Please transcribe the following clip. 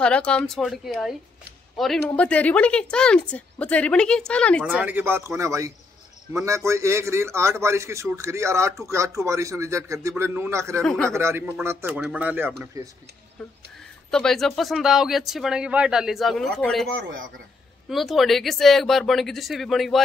सारा काम छोड़ के आई और इन बतेरी बन गई, चल नीचे, बतेरी बन गई, चल नीचे। बनाने की बात कौन है भाई, मन्ने कोई एक रील 8 बार इसकी शूट करी और आठों के आठों बार इसने रिजेक्ट कर दी, बोले नू ना करे, नू ना करे, अरे मैं बनाता है, बना लिया अपने फेस की। तो भाई जब पसंद आओगी, अच्छी बनेगी, वह डाली जाओगी, नू थोड़े बार होया करे। नू थोड़े किसे एक बार बनेगी, जिसे भी बनेगी।